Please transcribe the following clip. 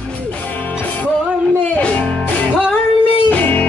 For me, for me.